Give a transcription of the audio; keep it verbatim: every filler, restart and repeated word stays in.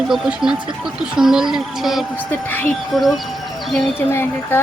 গোপুসোনা আজকে কত সুন্দর লাগছে। অবস্থা টাইট পুরো ঘেমে চেমে একাকার।